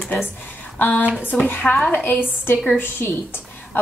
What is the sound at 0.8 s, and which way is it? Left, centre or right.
A woman's voice, left.